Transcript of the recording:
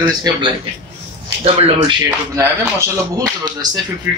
इसका ब्लैक है, double double shade पे बनाया हुआ है, माशाल्लाह बहुत ज़बरदस्त है। 50।